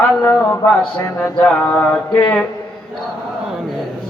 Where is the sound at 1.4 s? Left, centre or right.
Centre.